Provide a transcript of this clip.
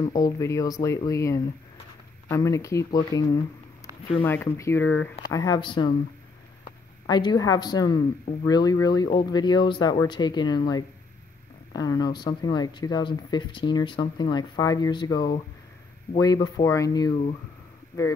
Old videos lately, and I'm going to keep looking through my computer. I do have some really, really old videos that were taken in, like, I don't know, something like 2015 or something, like 5 years ago, way before I knew very